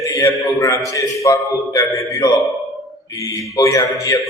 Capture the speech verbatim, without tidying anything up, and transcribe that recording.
ရဲ့ program ဖြစ်ကျမတို့တိုင်ပင်ပြီးတော့ဒီပုပ်ရဟန်းမင်းကြီးရဲ့။